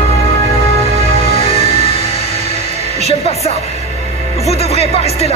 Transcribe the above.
J'aime pas ça. Vous devriez pas rester là.